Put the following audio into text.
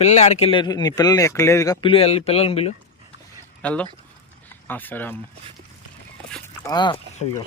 పిల్లలు ఆడికి వెళ్ళారు? నీ పిల్లలు ఎక్కడ లేదుగా, పిలు, వెళ్ళి పిల్లల్ని పిలు, వెళ్దాం. సరే అమ్మ. ఇదిగో.